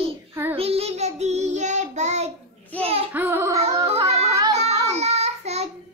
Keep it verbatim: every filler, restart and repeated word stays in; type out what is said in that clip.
बिल्ली ने दिए बच्चे।